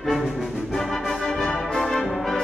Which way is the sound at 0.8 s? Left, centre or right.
Centre.